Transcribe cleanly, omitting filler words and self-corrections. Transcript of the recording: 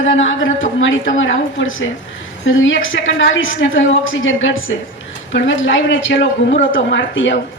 બધાનો આગ્રહ હતો કે મારી તમારે આવવું પડશે. મેં કીધું એક સેકન્ડ આલીશ ને તો એ ઓક્સિજન ઘટશે, પણ મેં લાઈવને છેલ્લો ઘૂમરો તો મારતી આવું.